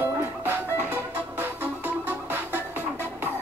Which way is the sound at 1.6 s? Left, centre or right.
Right.